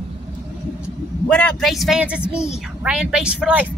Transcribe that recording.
What up, Bass fans? It's me, Ryan Bass for Life.